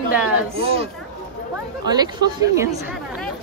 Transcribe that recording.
Lindas. Olha que fofinhas.